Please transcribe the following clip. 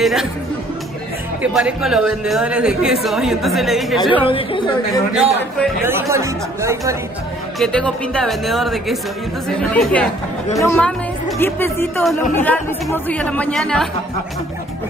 Era que parezco los vendedores de queso. Y entonces le dije yo. No, lo dijo Lich, que tengo pinta de vendedor de queso. Y entonces yo le dije, no mames, 10 pesitos, los mirá, lo hicimos hoy a la mañana.